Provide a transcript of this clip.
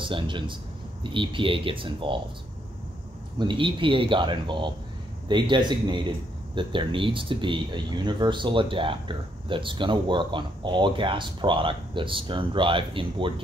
Engines, the EPA gets involved. When the EPA got involved, they designated that there needs to be a universal adapter that's going to work on all gas product that Sterndrive inboard